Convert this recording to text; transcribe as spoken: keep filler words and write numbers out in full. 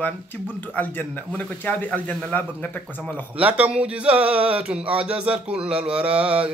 Ci buntu aljanna, mu ne ko caabi aljanna laa bëgg nga teg ko sama loxo. Laka mujizatun ajazat kullal wara.